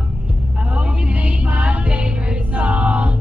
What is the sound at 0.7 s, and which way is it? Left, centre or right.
Music, right.